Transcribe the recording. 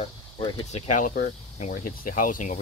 Where it hits the caliper and where it hits the housing over.